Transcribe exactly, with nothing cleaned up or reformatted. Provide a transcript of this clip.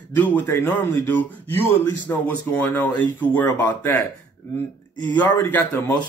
Do what they normally do. You at least know what's going on and you can worry about that. You already got the emotional.